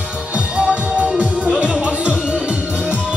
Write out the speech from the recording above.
여기도 박수.